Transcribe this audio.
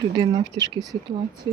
Людина в тяжкій ситуації.